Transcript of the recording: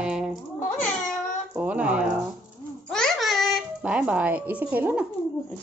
कौन आया? Bye bye, इसे खेलो ना।